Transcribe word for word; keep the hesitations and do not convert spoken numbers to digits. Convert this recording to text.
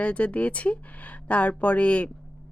দিয়েছি। তারপরে।